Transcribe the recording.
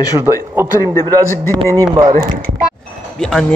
Şurada oturayım da birazcık dinleneyim bari. Bir anne.